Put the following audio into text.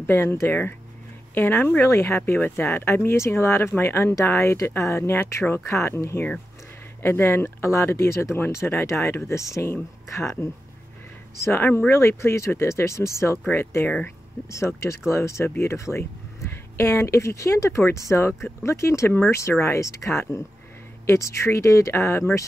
Bend there. And I'm really happy with that. I'm using a lot of my undyed natural cotton here. And then a lot of these are the ones that I dyed of the same cotton. So I'm really pleased with this. There's some silk right there. Silk just glows so beautifully. And if you can't afford silk, look into mercerized cotton. It's treated.